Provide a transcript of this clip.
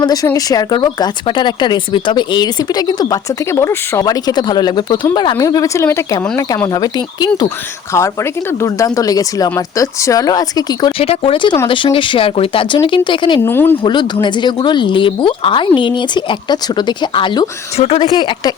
তোমাদের সঙ্গে শেয়ার করবো গাছপাটার একটা রেসিপি। তবে এই রেসিপিটা কিন্তু বাচ্চা থেকে বড় সবারই খেতে ভালো লাগবে। প্রথমবার আমিও ভেবেছিলাম এটা কেমন না কেমন হবে, কিন্তু খাওয়ার পরে কিন্তু দুর্দান্ত লেগেছিল আমার। তো চলো আজকে কি করে সেটা করেছি তোমাদের সঙ্গে শেয়ার করি। তার জন্য কিন্তু এখানে নুন, হলুদ, ধনে জিরে গুঁড়ো, লেবু আর নিয়ে নিয়েছি একটা ছোট দেখে আলু, ছোট দেখে একটা।